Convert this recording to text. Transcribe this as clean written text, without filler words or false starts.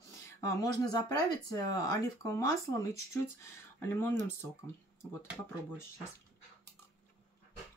Можно заправить оливковым маслом и чуть-чуть лимонным соком. Вот, попробую сейчас.